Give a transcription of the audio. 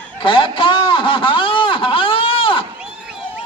కేక! హా, హా.